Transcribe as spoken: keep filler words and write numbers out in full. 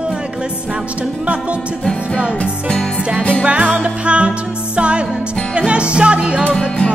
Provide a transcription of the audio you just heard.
Burglars slouched and muffled to the throats, standing round apart and silent in their shoddy overcoats.